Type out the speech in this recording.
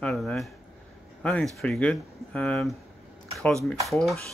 I don't know. I think it's pretty good. Cosmic Force.